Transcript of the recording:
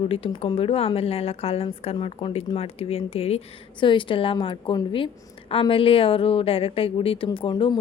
ಉಡಿ ತುಂಬ್ಕೊಂಬಿಡು, ಆಮೇಲೆ ನಾ ಎಲ್ಲ ಕಾಲು ನಮಸ್ಕಾರ ಮಾಡ್ಕೊಂಡು ಇದು ಮಾಡ್ತೀವಿ ಅಂತೇಳಿ. ಸೊ ಇಷ್ಟೆಲ್ಲ ಮಾಡ್ಕೊಂಡ್ವಿ. ಆಮೇಲೆ ಅವರು ಡೈರೆಕ್ಟಾಗಿ ಉಡಿ ತುಂಬಿಕೊಂಡು.